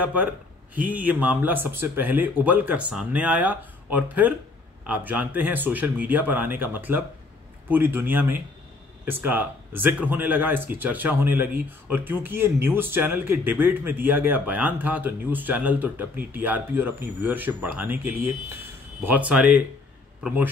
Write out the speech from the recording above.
पर ही ये मामला सबसे पहले उबल कर सामने आया और फिर आप जानते हैं सोशल मीडिया पर आने का मतलब पूरी दुनिया में इसका जिक्र होने लगा, इसकी चर्चा होने लगी। और क्योंकि ये न्यूज़ चैनल के डिबेट में दिया गया बयान था, तो न्यूज़ चैनल तो अपनी टीआरपी और अपनी व्यूअरशिप बढ़ाने के लिए बहुत सारे प्रमोशन।